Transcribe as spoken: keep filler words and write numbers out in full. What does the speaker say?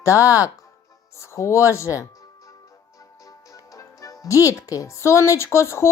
Так, схоже. Дітки, сонечко схоже.